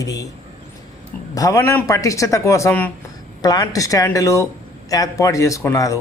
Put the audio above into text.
ఇది భవనం పటిష్టత కోసం ప్లాంట్ స్టాండులు ఏర్పాటు చేసుకున్నారు.